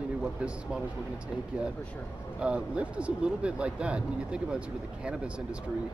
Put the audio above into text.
Knew what business models were going to take yet. For sure. Lyft is a little bit like that. And you think about sort of the cannabis industry.